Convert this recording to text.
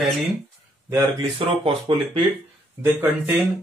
They are glycerophospholipid. They contain